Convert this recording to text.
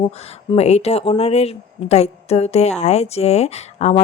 এটা ওনারের দায়িত্বতে আয় যে আমার।